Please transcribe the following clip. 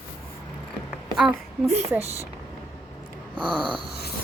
Al mısır.